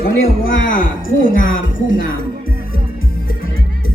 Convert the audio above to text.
เขาเรียกว่าคู่งามคู่งาม